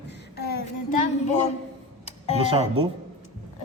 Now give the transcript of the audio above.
Не так, бо Ну, шах був?